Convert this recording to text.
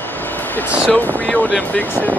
It's so weird in big cities.